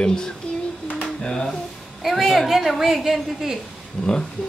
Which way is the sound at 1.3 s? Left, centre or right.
Centre.